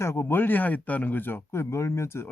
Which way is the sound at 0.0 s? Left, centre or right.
Left.